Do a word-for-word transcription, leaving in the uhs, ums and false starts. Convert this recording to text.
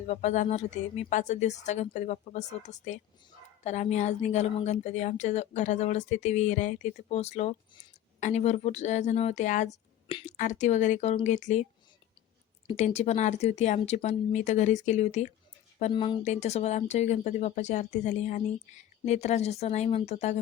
बाप्पा जाणार होते. मी पाचच दिवसाचा गणपती बाप्पा बसवत असते. तर आम्ही आज निघालो मग गणपती आमच्या ज- घराजवळच तिथे विहीर आहे, तिथे पोहोचलो आणि भरपूर जण होते. आज आरती वगैरे करून घेतली. त्यांची पण आरती होती, आमची पण. मी तर घरीच केली होती, पण मग त्यांच्यासोबत आमच्याही गणपती बाप्पाची आरती झाली. आणि नेत्रांश असं नाही म्हणत होता.